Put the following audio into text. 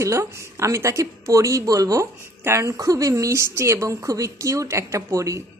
আমি তাকে পরী বলবো, কারণ খুবই মিষ্টি এবং খুবই কিউট একটা পরী।